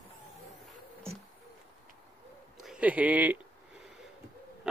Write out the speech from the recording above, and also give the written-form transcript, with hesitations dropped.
Hehe.